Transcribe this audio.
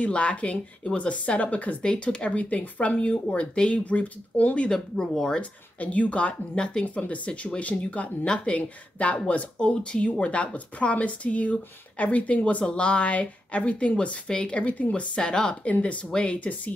Lacking. It was a setup because they took everything from you, or they reaped only the rewards and you got nothing from the situation. You got nothing that was owed to you or that was promised to you. Everything was a lie. Everything was fake. Everything was set up in this way to see